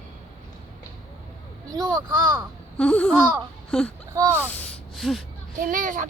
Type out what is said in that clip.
이놈아, 가. 가. 가. 개매를 잡.